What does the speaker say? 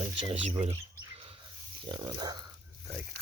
Chiqishi bo'lib. Mana. Tak.